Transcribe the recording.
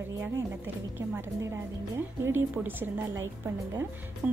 வழியாக என்னை தெரிவிக்க மறந்துடாதீங்க. வீடியோ பிடிச்சிருந்தா லைக் பண்ணுங்கள்.